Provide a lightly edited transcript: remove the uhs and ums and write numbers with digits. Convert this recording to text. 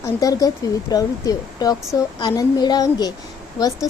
અંતર્ગત વિવિધ પ્રવૃત્તિઓ, ટોક શો, આનંદ મેળા અંગે વસ્તુ.